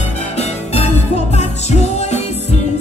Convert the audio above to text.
And for bad choices.